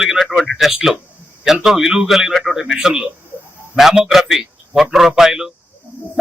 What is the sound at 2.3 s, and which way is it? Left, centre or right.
Speech, centre.